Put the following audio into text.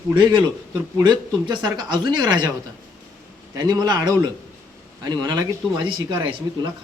पुढे गेलो तर पुढे तुमच्यासारखा अजून एक राजा होता. त्यांनी मला अडवलं आणि म्हणाला की तू माझी शिकार आहेस, मी तुला.